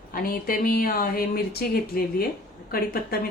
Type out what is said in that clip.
आणि इथे मी हे मिरची घेतलेली आहे, कढीपत्ता मी.